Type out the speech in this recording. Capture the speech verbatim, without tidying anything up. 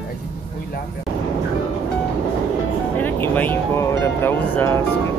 A gente foi lá pra... Olha quem vai embora pra Osasco.